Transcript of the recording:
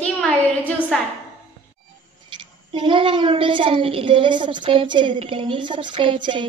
ഒരു ജ്യൂസാണ്. നിങ്ങൾ ഞങ്ങളുടെ ചാനൽ ഇതുവരെ സബ്സ്ക്രൈബ് ചെയ്തിട്ടില്ലെങ്കിൽ സബ്സ്ക്രൈബ് ചെയ്യുക.